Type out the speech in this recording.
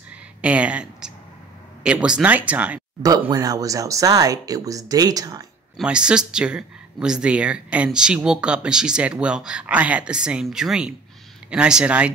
And it was nighttime. But when I was outside, it was daytime. My sister was there and she woke up and she said, well, I had the same dream. And I said, I